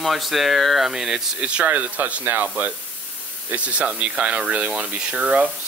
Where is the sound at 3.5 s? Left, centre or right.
Right.